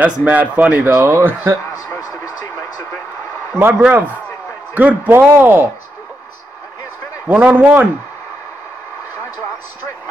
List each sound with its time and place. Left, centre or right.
0.0 s a man's voice: right
3.5 s a man's voice: right
7.2 s a man's voice: right